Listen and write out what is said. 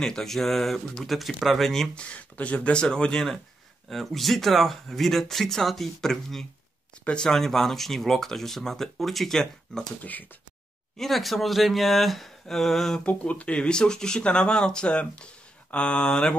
Takže už buďte připraveni, protože v 10 hodin už zítra vyjde 31. speciálně vánoční vlog, takže se máte určitě na co těšit. Jinak samozřejmě, pokud i vy se už těšíte na Vánoce, a nebo